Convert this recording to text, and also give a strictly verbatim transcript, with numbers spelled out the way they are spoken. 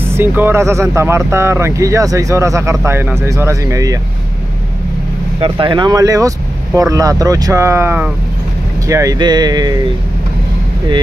Cinco horas a Santa Marta, Barranquilla, seis horas a Cartagena, seis horas y media. Cartagena más lejos por la trocha que hay de... Eh,